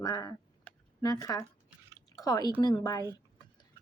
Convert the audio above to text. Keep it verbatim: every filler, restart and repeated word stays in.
มานะคะ ขออีกหนึ่งใบ